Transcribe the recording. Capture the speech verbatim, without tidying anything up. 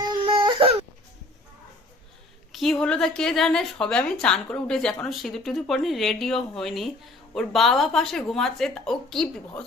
কি হলো তা কে জানে, সবে আমি চান করে উঠেছি, এখনো সিঁদুর টিঁদুর পড়নি, রেডিও হয়নি। ওর বাবা পাশে ঘুমাচ্ছে, ও কি।